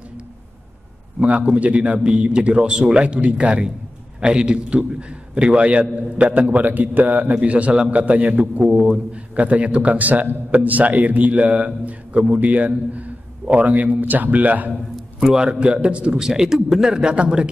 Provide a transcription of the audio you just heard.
Mengaku menjadi nabi, menjadi rasul, itu diingkari. Akhirnya riwayat datang kepada kita Nabi SAW katanya dukun, katanya tukang pensair gila, kemudian orang yang memecah belah keluarga dan seterusnya. Itu benar datang pada